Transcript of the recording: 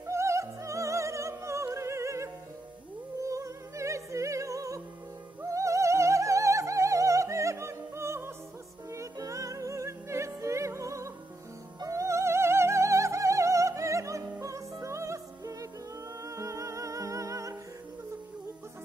Forza l'amore, un desio che non posso spiegar, un desio che non posso spiegar. Non so più cosa.